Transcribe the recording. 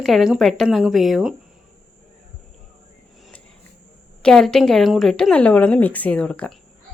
കിഴങ്ങ് പെട്ടെന്ന് അങ്ങ് വേവും. ക്യാരറ്റും കിഴങ്ങും കൂടി ഇട്ട് നല്ലപോലെ ഒന്ന് മിക്സ് ചെയ്ത് കൊടുക്കാം.